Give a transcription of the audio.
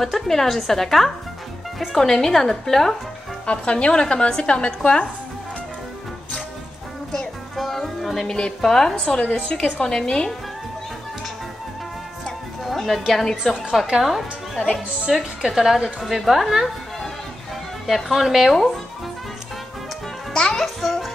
Va tout mélanger ça, d'accord? Qu'est-ce qu'on a mis dans notre plat? En premier, on a commencé par mettre quoi? Des pommes. On a mis les pommes sur le dessus. Qu'est-ce qu'on a mis? Notre garniture croquante avec du sucre que tu as l'air de trouver bonne, hein? Puis après, on le met où? Dans le four.